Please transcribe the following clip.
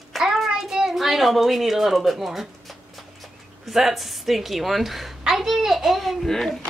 I already did. I know, but we need a little bit more. Because that's a stinky one. I did it in.